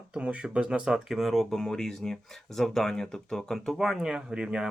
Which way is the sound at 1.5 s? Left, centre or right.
Centre.